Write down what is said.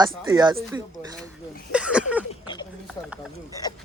असती असती. मी सरकार.